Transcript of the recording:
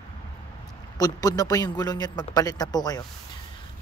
Pudpud na po yung gulong nyo at magpalit na po kayo.